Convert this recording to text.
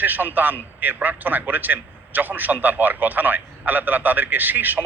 সন্তান এর প্রার্থনা করেছেন যখন সন্তান হওয়ার কথা নয়, আল্লাহ তাআলা তাদেরকে সেই।